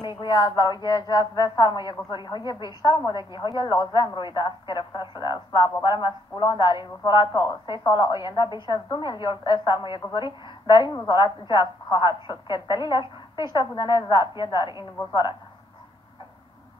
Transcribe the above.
می‌گوید برای جذب سرمایه گذاری های بیشتر آمادگی های لازم روی دست گرفته شده است و باور مسئولان در این وزارت تا 3 سال آینده بیش از 2 میلیارد سرمایه گذاری در این وزارت جذب خواهد شد که دلیلش بیشتر بودن ظرفیت در این وزارت است.